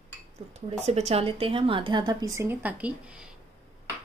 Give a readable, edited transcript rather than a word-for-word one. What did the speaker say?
तो थोड़े से बचा लेते हैं हम, आधा आधा पीसेंगे ताकि।